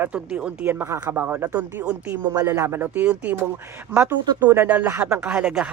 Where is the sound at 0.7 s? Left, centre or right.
Right.